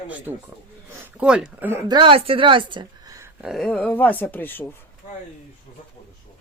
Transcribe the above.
штука. Коль, здрасте, здрасте. Вася прийшов. Хай що заходить, що.